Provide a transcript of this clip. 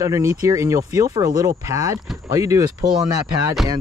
Underneath here, and you'll feel for a little pad. All you do is pull on that pad and